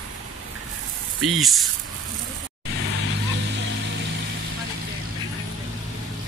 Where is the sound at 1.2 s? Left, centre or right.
Centre.